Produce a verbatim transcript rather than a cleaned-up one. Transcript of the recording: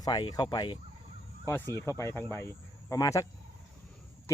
ไฟเข้าไป ก็สีดเข้าไปทางใบ ประมาณสัก